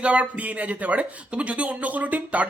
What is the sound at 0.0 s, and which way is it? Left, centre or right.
Speech, right.